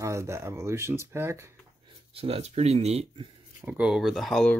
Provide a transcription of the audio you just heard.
Out of the Evolutions pack. So that's pretty neat. We'll go over the holo.